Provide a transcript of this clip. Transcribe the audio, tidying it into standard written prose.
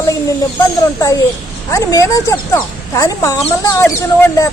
ఇన్ని ఇబ్బందులు ఉంటాయి అని మేమే చెప్తాం. కానీ మమ్మల్ని ఆదుకునే వాళ్ళు.